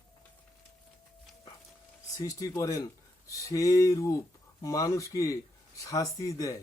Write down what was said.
সৃষ্টি করেন, সেই রূপ মানুষকে শাস্তি দেয়।